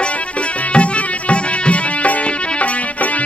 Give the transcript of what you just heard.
(no speech)